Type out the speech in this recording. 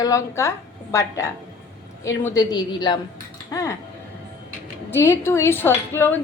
লঙ্কা বাটা এর মধ্যে দিয়ে দিলাম। হ্যাঁ, যেহেতু এই সসগুলো।